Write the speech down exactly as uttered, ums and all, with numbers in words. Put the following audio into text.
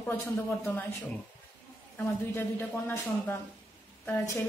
পছন্দ করতো না এসব। আমার দুইটা দুইটা কন্যা সন্তান, তারা ছেলে।